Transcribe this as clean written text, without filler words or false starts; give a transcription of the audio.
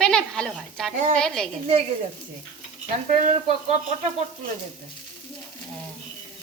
প্যানে ভালো হয়, চাটুতে লেগে লেগে যাচ্ছে। ফ্যান প্যানে পটাপট তুলে যেত। হ্যাঁ।